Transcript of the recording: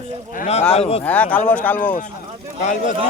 দারুণ। হ্যাঁ, কালবোস কালবোস। কালবোস।